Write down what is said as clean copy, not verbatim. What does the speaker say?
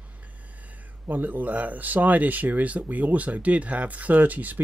One little side issue is that we also did have 30